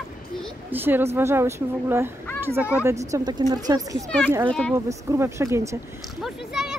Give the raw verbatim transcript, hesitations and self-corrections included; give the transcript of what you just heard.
Dzisiaj rozważałyśmy w ogóle, czy zakładać dzieciom takie narciarskie spodnie, ale to byłoby grube przegięcie. Może zamiast